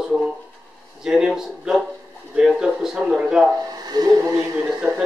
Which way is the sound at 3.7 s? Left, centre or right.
Right.